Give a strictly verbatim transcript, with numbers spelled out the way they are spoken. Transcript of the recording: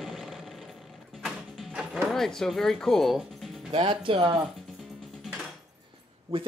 All right, so very cool. That, uh, with